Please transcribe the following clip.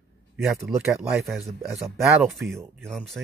You have to look at life as a battlefield. You know what I'm saying?